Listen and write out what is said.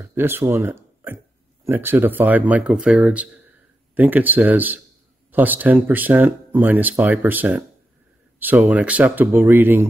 This one, next to the 5 microfarads, I think it says plus 10%, minus 5%. So an acceptable reading.